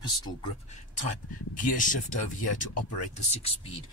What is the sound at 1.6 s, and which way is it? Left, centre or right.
Speech, left.